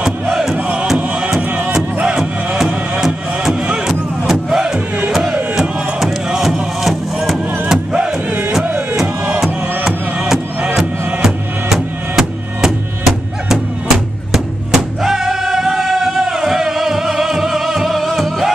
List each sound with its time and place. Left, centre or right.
0.0 s music: centre
2.1 s music: centre
4.3 s crowd: centre
5.3 s music: centre
7.6 s crowd: centre
9.8 s music: centre